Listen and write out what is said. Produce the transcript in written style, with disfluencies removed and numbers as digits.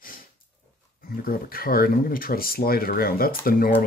I'm going to grab a card and I'm going to try to slide it around. That's the normal.